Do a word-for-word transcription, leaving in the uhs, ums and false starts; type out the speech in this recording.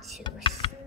Shoes.